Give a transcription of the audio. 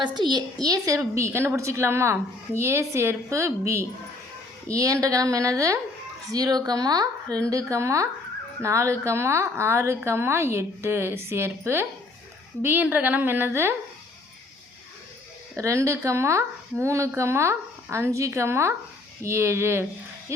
First A சேர்ப்பு B கண்டுபிடிச்சிக்கலாமா? ஏ சேர்ப்பு B. ஏன்ற கணம் என்னது? 0, 2, 4, 6, 8 சேர்ப்பு பின்ற கணம் என்னது? 2, 3, 5, 7.